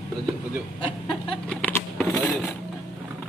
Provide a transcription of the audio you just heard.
Tunjuk, tunjuk. Tunjuk.